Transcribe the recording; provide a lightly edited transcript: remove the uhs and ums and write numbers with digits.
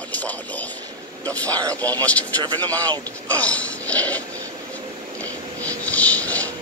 Far north. The fireball must have driven them out. Ugh.